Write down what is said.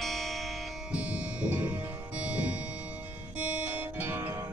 (no speech)